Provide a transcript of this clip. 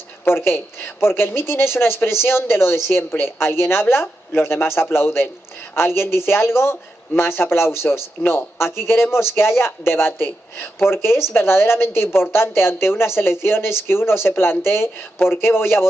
¿Por qué? Porque el mitin es una expresión de lo de siempre. Alguien habla, los demás aplauden. Alguien dice algo, más aplausos. No, aquí queremos que haya debate, porque es verdaderamente importante ante unas elecciones que uno se plantee por qué voy a votar.